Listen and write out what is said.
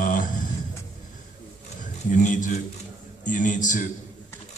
You need to.